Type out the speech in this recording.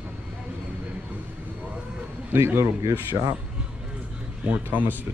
Neat little gift shop. More Thomas the